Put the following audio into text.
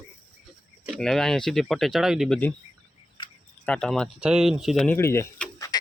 એટલે હવે અહીંયા સીધી પટ્ટે ચડાવી દી બધી, કાંટામાંથી થઈને સીધા નીકળી જાય.